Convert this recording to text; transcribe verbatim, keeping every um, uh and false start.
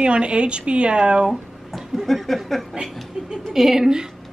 On H B O in.